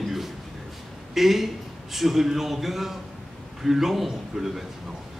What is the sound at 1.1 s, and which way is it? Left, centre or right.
A man's voice, centre.